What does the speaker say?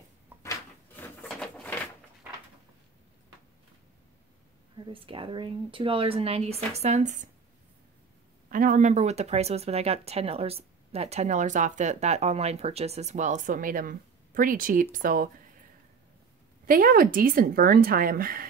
Harvest Gathering, $2.96. I don't remember what the price was, but I got $10, that $10 off that online purchase as well. So it made them pretty cheap. So they have a decent burn time.